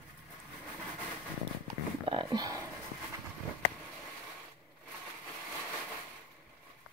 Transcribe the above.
But.